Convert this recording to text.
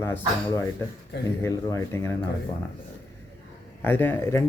അസുഖങ്ങളുമായിട്ട് ഇൻഹേലറുമായിട്ട് ഇങ്ങനെ നടക്കുവാണ്. അതിന് രണ്ട്.